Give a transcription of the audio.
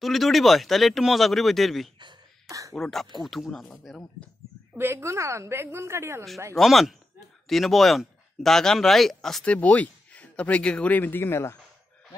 তুলি তুড়ি বয়, তাহলে একটু মজা করে বইতে পারবি। ওর ডাব কৌতুক না আল্লাহ বেরো। বেগুন হালান, বেগুন কাটি হালান ভাই। রহমান তুই এনে বয়ন দাগান রাই আসতে বই, তারপরে এগিয়ে করে এমনি দিকে মেলা।